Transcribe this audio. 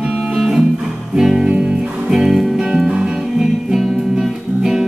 (no speech)